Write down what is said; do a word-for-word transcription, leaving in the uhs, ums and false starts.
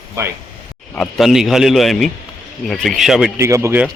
Bye. आत्ता निघालेलो आहे मी. रिक्षा भेटली का बघूया.